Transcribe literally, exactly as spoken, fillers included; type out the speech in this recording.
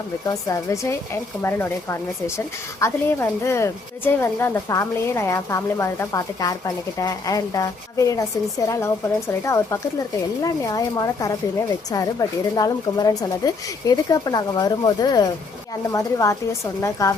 Because Vijay and குமரனுடைய conversation அதுலேயே வந்து விஜய் வந்து அந்த ஃபேமிலியே நான் என் ஃபேமிலி மாதிரி தான் பார்த்து கேர் பண்ணிக்கிட்டேன் அண்ட் காவேரி நான் சின்சியராக லவ் பண்ணேன்னு சொல்லிட்டு அவர் பக்கத்தில் இருக்க எல்லா நியாயமான தரப்பையுமே வச்சாரு. பட் இருந்தாலும் குமரன் சொன்னது, எதுக்கு அப்போ நாங்கள் வரும்போது அந்த மாதிரி வார்த்தையை சொன்ன காவேரி.